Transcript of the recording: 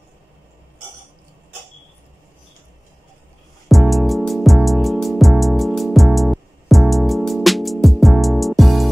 (no speech)